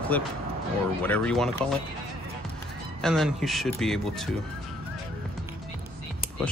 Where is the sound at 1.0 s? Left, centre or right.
Centre.